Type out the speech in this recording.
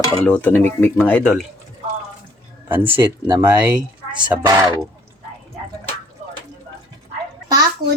Pangluto ni Mikmik, mga idol. Pansit na may sabaw. Pako.